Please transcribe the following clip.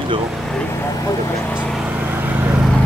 Devant.